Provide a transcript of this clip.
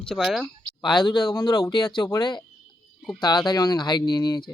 হচ্ছে পায়রা। পায়রা দুটো বন্ধুরা উঠে যাচ্ছে ওপরে, খুব তাড়াতাড়ি অনেক হাইট নিয়ে নিয়েছে।